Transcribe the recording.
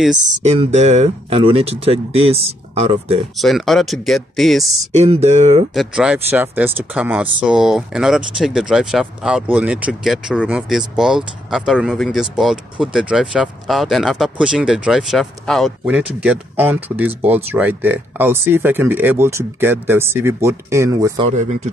This in there, and we need to take this out of there. So in order to get this in there, the drive shaft has to come out. So in order to take the drive shaft out, we'll need to get to remove this bolt. After removing this bolt, put the drive shaft out, and after pushing the drive shaft out, we need to get onto these bolts right there. I'll see if I can be able to get the CV boot in without having to